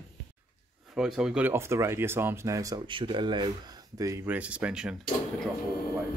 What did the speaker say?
Right, so we've got it off the radius arms now, so it should allow the rear suspension to drop all the way.